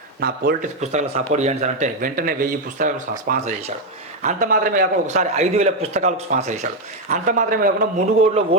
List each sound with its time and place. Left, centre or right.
0.2 s a man's voice: right